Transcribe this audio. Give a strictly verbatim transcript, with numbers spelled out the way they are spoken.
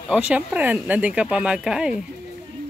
O, syempre, nandin ka pa magkay.